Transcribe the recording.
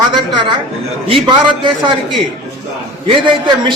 కాదంటారా? ఈ భారతదేశానికి ఏదైతే